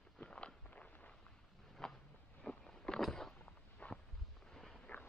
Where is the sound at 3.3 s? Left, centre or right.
Centre.